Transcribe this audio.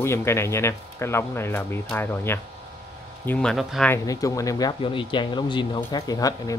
Giùm cây này nha anh em, cái lóng này là bị thay rồi nha. Nhưng mà nó thay thì nói chung anh em gáp vô nó y chang cái lóng zin, không khác gì hết anh em.